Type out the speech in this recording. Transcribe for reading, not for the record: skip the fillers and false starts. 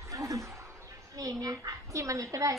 นี่มีจิ้มอันนี้ก็ได้